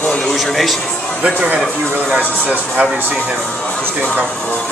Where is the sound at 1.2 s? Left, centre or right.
Right.